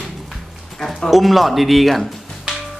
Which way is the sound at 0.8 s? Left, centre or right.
Centre.